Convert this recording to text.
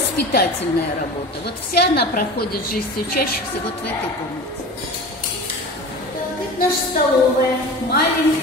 Воспитательная работа. Вот вся она проходит жизнь учащихся вот в этой комнате. Так, это наша столовая, маленькая.